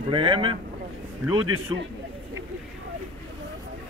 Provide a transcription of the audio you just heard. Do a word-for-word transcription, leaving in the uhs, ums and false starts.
Probleme. Ljudi su